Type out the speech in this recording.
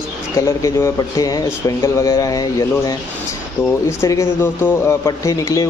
Colour के जो है पट्टे हैं, स्पेंगल वगैरह हैं, येलो हैं। तो इस तरीके से दोस्तों पट्टे निकले।